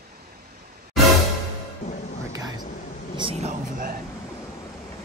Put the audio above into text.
Alright guys, you see that over there?